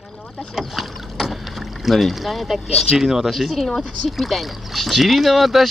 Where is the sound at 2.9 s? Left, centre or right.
Centre.